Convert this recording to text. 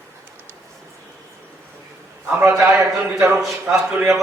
আমরা চাই একজন বিচারক রাষ্ট্রীয় নিরাপত্তা।